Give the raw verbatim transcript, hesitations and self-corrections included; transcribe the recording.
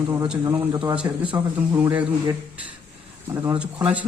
তোমার হচ্ছে জনগণ যত আছে আর কি, সব একদম হুড়মুড়ে একদম গেট মানে তোমার হচ্ছে খোলা ছিল।